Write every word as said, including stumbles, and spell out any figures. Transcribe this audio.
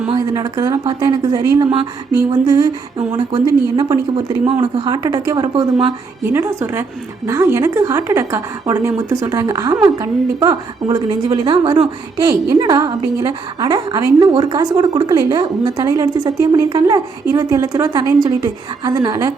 அம்மா, இது நடக்கிறதெல்லாம் பார்த்தா எனக்கு சரியில்லைம்மா. நீ வந்து உனக்கு வந்து நீ என்ன பண்ணிக்க போகிற தெரியுமா? உனக்கு ஹார்ட் அட்டாக்கே வரப்போகுதுமா. என்னடா சொல்கிற? நான் எனக்கு ஹார்ட் அட்டாக்கா? உடனே முத்து சொல்கிறாங்க, ஆமாம் கண்டிப்பாக உங்களுக்கு நெஞ்சு வலி தான் வரும். டேய் என்னடா அப்படிங்கல. அட அவன் இன்னும் ஒரு காசு கூட கொடுக்கல, இல்லை உங்கள் தலையில் அடித்து சத்தியம் பண்ணியிருக்கான்ல இருபத்தி ஏழு லட்ச ரூபா தரேன்னு சொல்லிட்டு, அதனால.